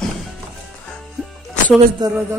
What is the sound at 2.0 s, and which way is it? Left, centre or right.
Speech, right.